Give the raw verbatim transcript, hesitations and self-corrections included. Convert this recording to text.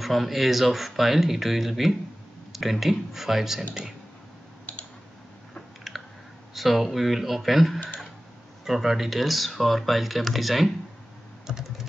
From edge of pile it will be twenty-five centimeters. So we will open proper details for pile cap design.